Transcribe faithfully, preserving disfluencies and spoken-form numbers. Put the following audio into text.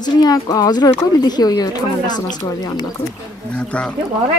हजुर, यहाँ हजुरहरू कहिलेदेखि यो ठाउँमा बसोबास गर्दै आउनुभएको? यहाँ त।